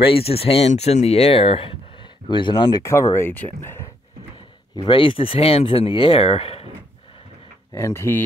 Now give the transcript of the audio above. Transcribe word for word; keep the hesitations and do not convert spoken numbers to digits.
Raised his hands in the air, who is an undercover agent. He raised his hands in the air and he